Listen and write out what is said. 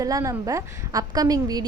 இதெல்லாம் நம்ம upcoming video.